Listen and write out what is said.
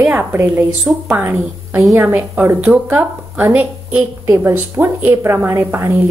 આપણે લઈશું પાણી. અહીંયા મેં અડધો કપ અને 1 ટેબલ સ્પૂન એ પ્રમાણે પાણી.